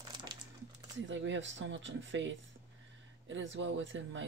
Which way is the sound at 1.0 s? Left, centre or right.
Right.